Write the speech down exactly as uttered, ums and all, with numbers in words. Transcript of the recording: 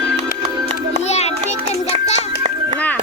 না।